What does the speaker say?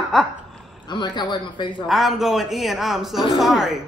I'm like, I wipe my face off. I'm going in. I'm so sorry.